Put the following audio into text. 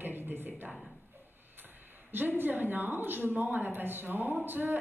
Cavité septale. Je ne dis rien, je mens à la patiente.